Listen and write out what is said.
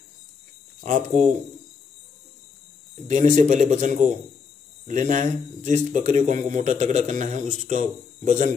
आपको देने से पहले वजन को लेना है। जिस बकरे को हमको मोटा तगड़ा करना है उसका वजन।